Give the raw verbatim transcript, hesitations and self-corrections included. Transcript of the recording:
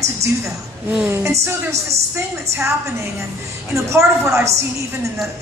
To do that. Mm. And so there's this thing that's happening, and you know, part of what I've seen even in the